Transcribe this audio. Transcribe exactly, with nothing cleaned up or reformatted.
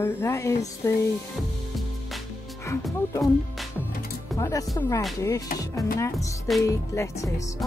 That is the, hold on, right, that's the radish and that's the lettuce.